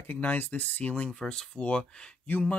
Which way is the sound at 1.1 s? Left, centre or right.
Centre.